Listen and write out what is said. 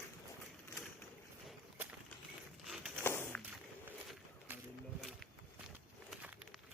ನೋಡಿ, ಇಲ್ಲಿ ಹೋಗಲ್ಲ.